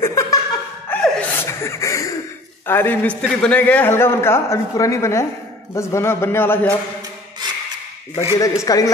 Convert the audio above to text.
अरे मिस्त्री बने गए हल्का फुल्का, अभी पूरा नहीं बने, बस बनने वाला है आप। बाकी तक स्कार्टिंग।